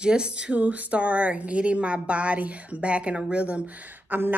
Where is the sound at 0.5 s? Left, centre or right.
Right.